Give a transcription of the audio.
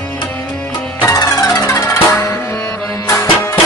(no speech)